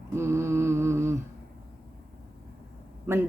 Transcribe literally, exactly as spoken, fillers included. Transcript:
อืม มัน